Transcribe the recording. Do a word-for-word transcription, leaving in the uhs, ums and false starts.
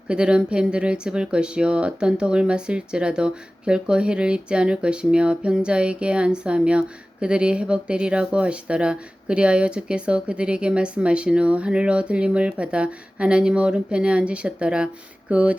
그들은 뱀들을 집을 것이요 어떤 독을 마실지라도 결코 해를 입지 않을 것이며 병자에게 안수하며 그들이 회복되리라고 하시더라. 그리하여 주께서 그들에게 말씀하신 후 하늘로 들림을 받아 하나님 오른편에 앉으셨더라. 그 후.